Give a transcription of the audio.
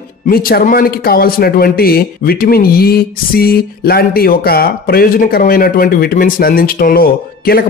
మీ చర్మానికి కావాల్సినటువంటి vitamin E, C లాంటి ఒక ప్రయోజనకరమైనటువంటి విటమిన్స్ అందించడంలో కీలక.